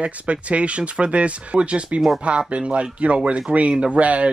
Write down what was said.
Expectations for this would just be more popping, like, you know, where the green, the red.